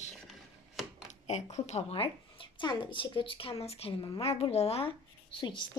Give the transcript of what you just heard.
Kupa var. Bir tane de ışıklı tükenmez kalemim var. Burada da su içtiğim.